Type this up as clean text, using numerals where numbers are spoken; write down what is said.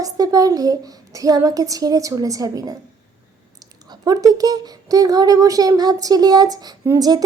আসতে পারলে তুই আমাকে ছেড়ে চলে যাবি না। অপরদিকে তুই ঘরে বসে ভাবছিলি আজ যেতে।